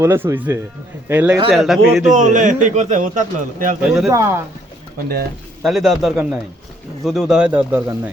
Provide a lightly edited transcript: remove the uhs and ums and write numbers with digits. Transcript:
বলে শুইছে, এর লাগে তেলটা ফিরে দিছে। এই করছে হোতাত না তেল। এই জন্য তাহলে দেওয়ার দরকার নাই, যদি উদা হয় দেওয়ার দরকার নাই।